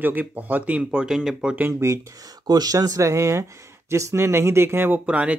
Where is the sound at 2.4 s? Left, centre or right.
Right.